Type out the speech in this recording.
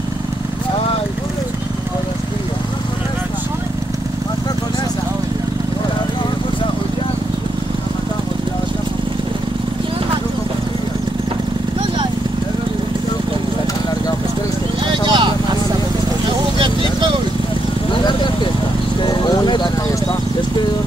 Ay, buenos días. Basta con esa. La otra cosa, Julián, la matamos y la otra. No sabe. Está tan largado, pues que Más larga que esta. Es que.